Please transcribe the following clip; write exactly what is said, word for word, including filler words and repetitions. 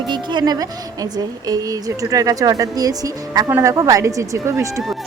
থেকেই খেয়ে নেবে। এই যে এই জেঠুটার কাছে অর্ডার দিয়েছি। এখনও দেখো বাইরে ঝিরঝির করে বৃষ্টি পড়ছে।